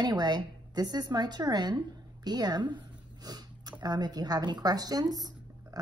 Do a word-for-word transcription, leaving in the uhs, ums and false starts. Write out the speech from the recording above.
Anyway, this is my Turin P M. Um, if you have any questions,